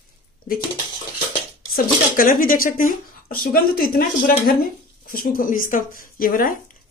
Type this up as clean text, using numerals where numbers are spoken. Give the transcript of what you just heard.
देखिए सब्जी का कलर भी देख सकते हैं और सुगंध तो इतना कि पूरा घर में खुशबू इसका ये हो रहा है।